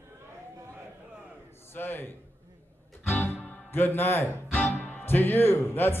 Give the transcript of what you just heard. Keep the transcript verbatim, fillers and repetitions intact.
Say good night to you. That's